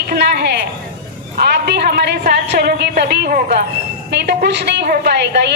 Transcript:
सीखना है। आप भी हमारे साथ चलोगे तभी होगा, नहीं तो कुछ नहीं हो पाएगा।